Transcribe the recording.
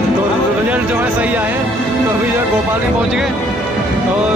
तो रिजल्ट जो है सही आए हैं। तो अभी जो है गोपाल भी पहुँच गए और।